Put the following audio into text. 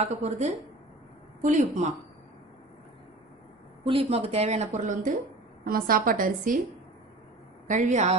பார்க்க போகிறது புளி உப்புமா. புளி உப்புமாவுக்கு தேவையான பொருள் வந்து நம்ம சாப்பாட்டு அரிசி கழுவி.